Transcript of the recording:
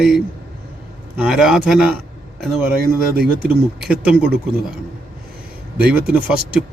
ആരാധന എന്ന് പറയുന്നത് ദൈവത്തിന് മുഖ്യത്വം കൊടുക്കുന്നതാണ്. ദൈവത്തിന് ഫസ്റ്റ്.